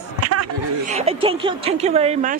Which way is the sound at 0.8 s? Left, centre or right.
Centre.